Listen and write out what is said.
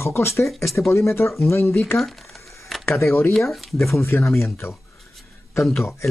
Coste, este podímetro no indica categoría de funcionamiento. Tanto el